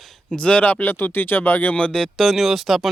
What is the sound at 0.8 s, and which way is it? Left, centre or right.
Speech, left.